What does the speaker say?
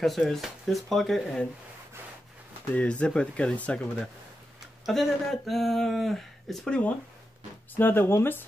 Because there's this pocket and the zipper getting stuck over there. Other than that, it's pretty warm. It's not the warmest.